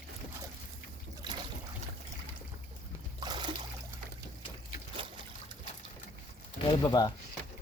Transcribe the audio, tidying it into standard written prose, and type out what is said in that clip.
Ano ba ba?